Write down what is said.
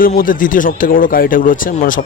এর মধ্যে দ্বিতীয় সব থেকে বড় কালী ঠাকুর হচ্ছে, মানে সব।